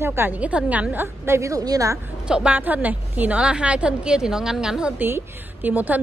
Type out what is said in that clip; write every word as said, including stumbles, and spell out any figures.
Theo cả những cái thân ngắn nữa. Đây ví dụ như là chậu ba thân này thì nó là hai thân kia thì nó ngắn ngắn hơn tí, thì một thân.